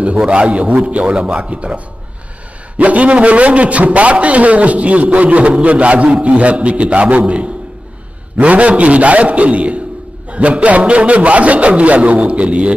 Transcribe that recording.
में हो रहा है यहूद के उलमा की तरफ। यकीनन वो लोग जो छुपाते हैं उस चीज को जो हमने नाजिल की है अपनी किताबों में लोगों की हिदायत के लिए, जबकि हमने उन्हें वाज़ेह कर दिया लोगों के लिए।